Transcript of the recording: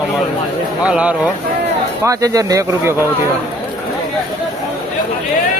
માલ હારો, 5001 રૂપિયા ભાવ થયો.